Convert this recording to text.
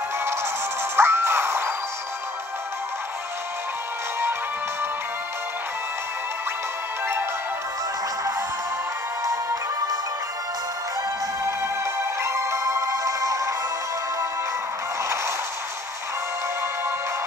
(no speech)